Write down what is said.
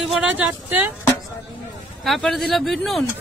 বড়া চারটে, তারপরে দিল বিট নুন।